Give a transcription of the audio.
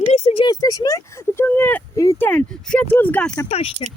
Miejscu, gdzie jesteśmy, to ciągle ten światło zgasa, patrzcie.